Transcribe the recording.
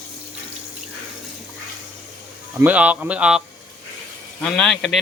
เอามือออก เอามือออก นั่นนะ กระเด็น